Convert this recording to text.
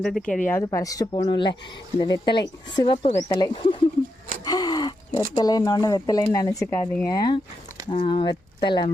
வந்ததுக்கு எதையாவது பறிச்சுட்டு போகணும்ல. இந்த வெத்தலை, சிவப்பு வெத்தலை, வெத்தலைன்னு வெத்தலைன்னு நினச்சிக்காதீங்க. வெத்தலை.